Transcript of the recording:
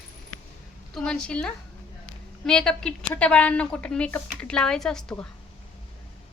तू म्हणशील ना, makeup kit छोट्या बाळांना कुठं मेकअप किट लावायचा असतो का?